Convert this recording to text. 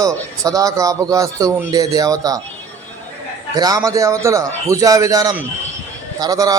సదా కాపు కాస్తూ ఉండే దేవత. గ్రామ దేవతల పూజా విధానం తరతరాలు.